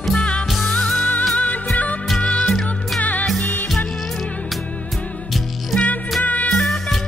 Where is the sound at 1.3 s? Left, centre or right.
Left.